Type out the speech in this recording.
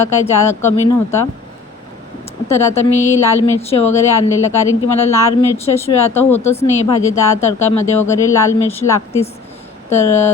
काय कमी नव्हता. तर आता मी लाल मिरची वगैरे आणलेलं, कारण की मला लाल मिरच्याशिवाय आता होतच नाही भाजी, डाळ तडकामध्ये वगैरे लाल मिरची लागतीच. तर.